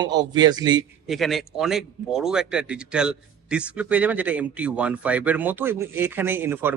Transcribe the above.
Obviously এখানে অনেক বড় একটা ডিজিটাল ডিসপ্লে পেয়ে যাবেন, যেটা MT-15 এর মতো, এবং এখানে।